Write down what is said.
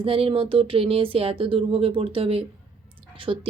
রাজধানীর মতো ট্রেনে এসে এত দুর্ভোগে পড়তে হবে, সত্যি।